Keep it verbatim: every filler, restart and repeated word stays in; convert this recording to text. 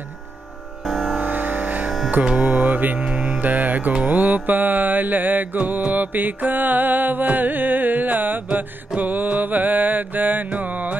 Govinda Gopala Gopika Vallabha Govardhano.